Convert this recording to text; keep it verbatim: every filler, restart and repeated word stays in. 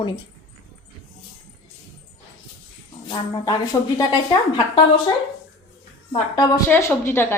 পনির রান্নাটা আগে সবজিটা কাইটা ভাতটা বসাই, ভাতটা বসে সবজিটা।